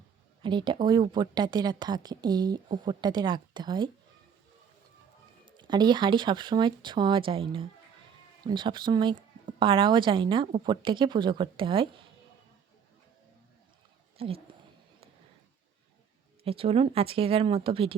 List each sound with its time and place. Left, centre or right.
0.4 s a woman's voice: centre
5.5 s a woman's voice: centre
14.2 s speech: right
16.4 s a woman's voice: right